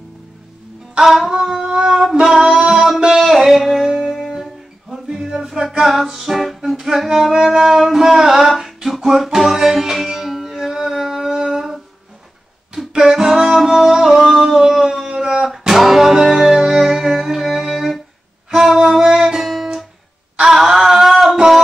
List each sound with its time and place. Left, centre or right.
1.0 s a sound: centre
1.4 s music: centre
3.2 s music: centre
11.3 s humming: centre
12.7 s music: centre
20.3 s wail: centre